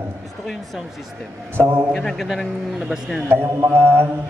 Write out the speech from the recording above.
Gusto ko yung sound system. So, Ganda-ganda ng labas niya. Kayong mga